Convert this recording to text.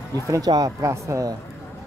Em frente à Praça.